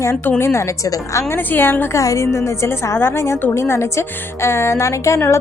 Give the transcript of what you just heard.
ഞാൻ തുണി നനച്ചത്. അങ്ങനെ ചെയ്യാനുള്ള കാര്യം എന്തെന്ന് വെച്ചാൽ, സാധാരണ ഞാൻ തുണി നനയ്ക്കാനുള്ള